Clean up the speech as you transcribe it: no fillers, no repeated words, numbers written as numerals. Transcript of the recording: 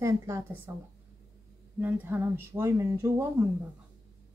ثلاثة سوا، ندهنهم شوي من جوا ومن برا.